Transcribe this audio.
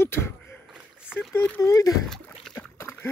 Você tá doido?